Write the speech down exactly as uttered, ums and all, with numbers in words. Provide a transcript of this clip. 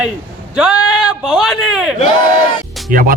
Jai Bhavani. या.